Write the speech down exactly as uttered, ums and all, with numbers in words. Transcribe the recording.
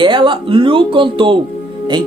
Ela lhe contou.